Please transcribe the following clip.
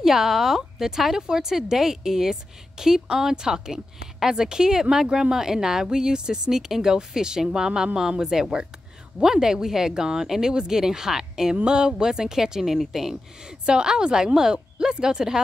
Y'all, the title for today is Keep On Talking. As a kid, my grandma and I, we used to sneak and go fishing while my mom was at work. One day we had gone and it was getting hot and Muh wasn't catching anything. So I was like, Muh, let's go to the house.